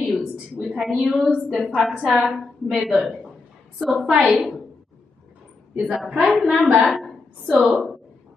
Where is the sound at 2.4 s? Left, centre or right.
Centre.